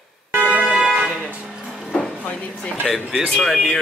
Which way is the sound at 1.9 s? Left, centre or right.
Left.